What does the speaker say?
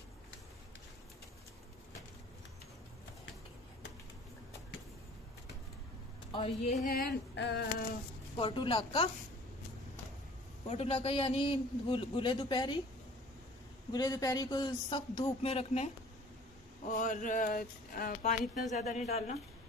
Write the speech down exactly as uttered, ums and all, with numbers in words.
और ये है पोर्टुलाका। पोर्टुलाका यानी गुले दोपहरी। गुले दोपहरी को सख्त धूप में रखना है और पानी इतना ज़्यादा नहीं डालना।